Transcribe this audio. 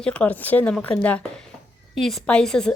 കുറച്ച് നമുക്കെന്താ ഈ സ്പൈസസ്.